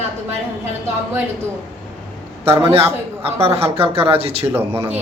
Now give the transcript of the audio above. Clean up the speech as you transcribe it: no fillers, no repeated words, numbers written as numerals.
না তো মায়ের হেন তো আম্মু এলো তো। তার মানে সমস্যা হইবো। আপনার হালকা হালকা রাজি ছিল মনে।